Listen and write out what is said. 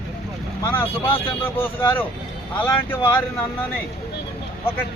మన సుభాష్ చంద్రబోస్ గారు అలాంటి వారి నన్నని ఒక.